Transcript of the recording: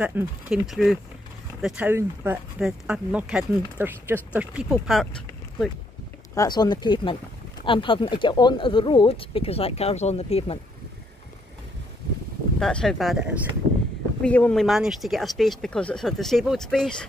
And came through the town, but I'm not kidding, there's people parked. Look, that's on the pavement. I'm having to get onto the road because that car's on the pavement. That's how bad it is. We only managed to get a space because it's a disabled space.